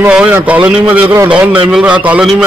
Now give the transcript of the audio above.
यहाँ कॉलोनी में देख रहा हूँ, डॉन नहीं मिल रहा कॉलोनी में।